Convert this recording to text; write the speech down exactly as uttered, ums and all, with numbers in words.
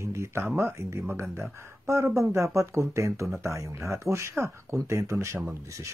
Hindi tama, hindi maganda. Para bang dapat kontento na tayong lahat. O siya, kontento na siya magdesisyon.